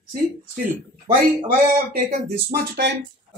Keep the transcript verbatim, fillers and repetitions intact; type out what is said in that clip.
See, still, why, why I have taken this much time?